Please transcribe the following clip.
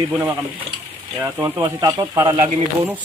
Libo naman kami. Kaya tuwan-tuwa si Tatot para lagi may bonus.